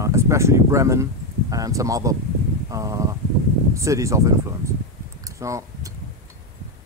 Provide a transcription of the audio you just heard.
Especially Bremen and some other cities of influence. So.